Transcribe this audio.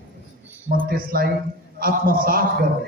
म त्यसलाई आत्मसात गर्ने।